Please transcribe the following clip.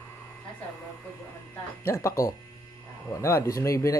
Asa mo po anta. Ya, pako. Wa na 19 na.